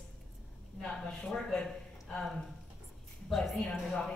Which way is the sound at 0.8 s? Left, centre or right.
Centre.